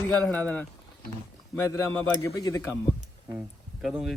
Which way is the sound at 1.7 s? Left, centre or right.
Centre.